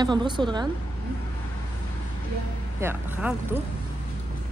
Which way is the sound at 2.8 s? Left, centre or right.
Centre.